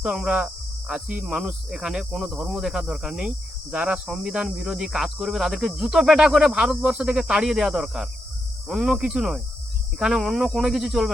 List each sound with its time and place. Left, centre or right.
0.0 s speech: centre